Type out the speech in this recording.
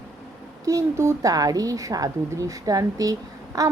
কিন্তু তার এই সাধু দৃষ্টান্তে।